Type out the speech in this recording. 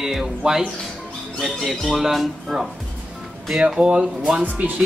A white with a golden rump. They are all one species.